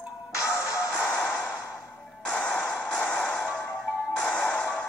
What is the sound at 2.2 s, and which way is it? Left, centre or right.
Music, centre.